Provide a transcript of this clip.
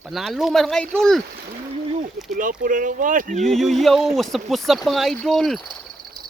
Panalo mga idol. Lapu-lapu na naman. Yo yo yo, what's up, what's up mga idol?